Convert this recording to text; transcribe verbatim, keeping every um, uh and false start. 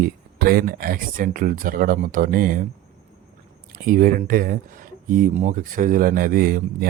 Train యాక్సిడెంట్లు జరగడంతో ఇవేంటంటే ఈ మూక ఎక్సర్సైజులు అనేది.